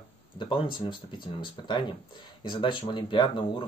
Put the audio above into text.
дополнительным вступительным испытаниям и задачам олимпиадного уровня.